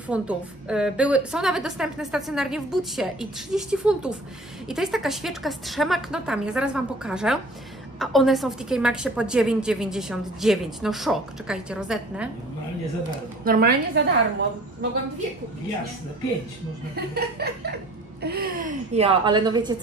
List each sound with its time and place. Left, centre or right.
0.1 s a woman's voice: centre
13.4 s chuckle: right
16.9 s chuckle: right
18.2 s a woman's voice: right; by 19.8 s centre